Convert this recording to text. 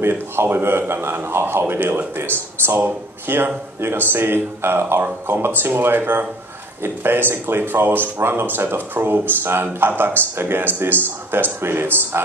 Bit how we work and how we deal with this. So here you can see our combat simulator. It basically throws random set of troops and attacks against this test village.